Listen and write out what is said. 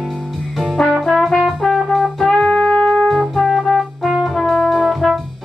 (no speech)